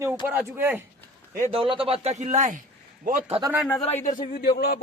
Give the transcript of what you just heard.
ऊपर आ चुके हैं। ये दौलताबाद का किला है, बहुत खतरनाक नजारा। इधर से व्यू देख लो आप।